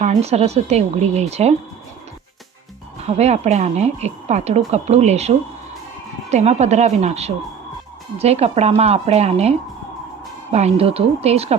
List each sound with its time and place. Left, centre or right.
0.0 s speech: right
3.0 s speech: right
6.3 s speech: right